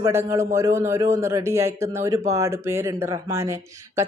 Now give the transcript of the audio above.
കച്ചവടങ്ങളും ഓരോന്നോരോന്ന് റെഡിയാക്കുന്ന ഒരുപാട് പേരുണ്ട് റഹ്മാനെ.